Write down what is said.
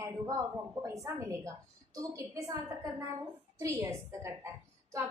Add होगा और वो हमको पैसा मिलेगा। तो वो कितने साल तक करना है, वो 3 इयर्स तक करता है। तो आप।